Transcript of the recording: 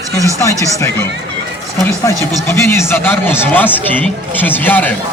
Skorzystajcie z tego. Skorzystajcie, bo zbawienie jest za darmo z łaski przez wiarę.